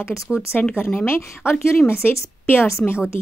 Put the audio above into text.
Packets को send करने में, और Curie message pairs में होती।